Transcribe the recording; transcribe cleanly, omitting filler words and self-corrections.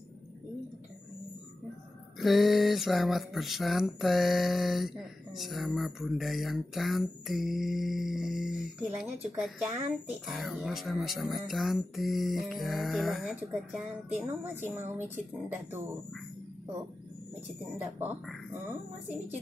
Ih, ada apanya nih? Oke, selamat bersantai sama bunda yang cantik. Dilanya juga cantik, ayah. Sama-sama cantik ya. Dilanya juga cantik. No, masih mau mijitin ndak tuh? Oh, mijitin ndak po? Oh, masih mijitin.